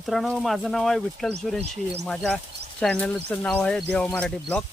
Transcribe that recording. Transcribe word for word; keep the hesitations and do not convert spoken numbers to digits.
मित्रांनो, माझं नाव आहे विठ्ठल सूर्यवंशी. माझ्या चॅनलचं नाव आहे देवा मराठी ब्लॉग.